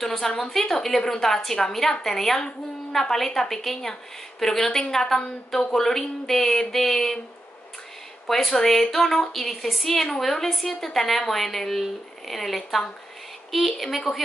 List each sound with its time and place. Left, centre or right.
0.0 s a woman's voice: centre
8.3 s a woman's voice: centre